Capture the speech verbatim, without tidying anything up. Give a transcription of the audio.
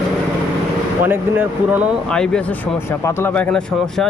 অনেক দিনের পুরনো আইবিএসের সমস্যা, পাতলা পায়খানার সমস্যা।